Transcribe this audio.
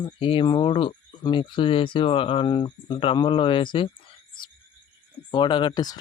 ఈ మూడు మిక్స్ చేసి డ్రమ్ములో వేసి వడగట్టి.